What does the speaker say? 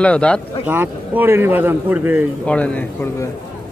দাঁত? দাঁত পড়েনি বাদাম, পড়বে। পড়েনি, পড়বে।